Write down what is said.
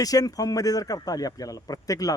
फॉर्ममध्ये जर करता आली आपल्याला प्रत्येक.